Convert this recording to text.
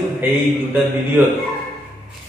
এই দুটা ভিডিঅ'ত।